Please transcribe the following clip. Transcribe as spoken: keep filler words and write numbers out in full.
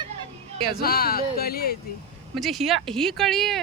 अजून? कळी आहे ती. म्हणजे ही ही कळी आहे.